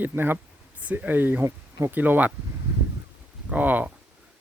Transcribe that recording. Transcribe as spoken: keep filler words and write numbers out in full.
นะครับไอ้หกหกกิโลวัตต์ ก็